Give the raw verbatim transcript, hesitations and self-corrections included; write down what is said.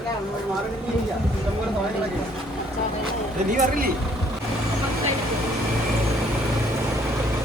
നീ പറഞ്ഞില്ലേ?